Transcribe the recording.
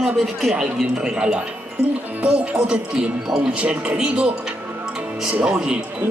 Vez que alguien regala un poco de tiempo a un ser querido, se oye.